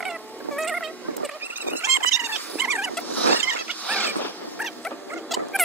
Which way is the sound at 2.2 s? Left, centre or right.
Right.